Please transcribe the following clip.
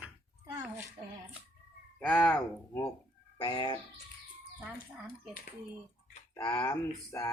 968 968 3374 3